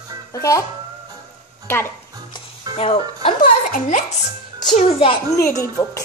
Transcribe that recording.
Okay? Got it. Now, unpause and let's cue that medieval.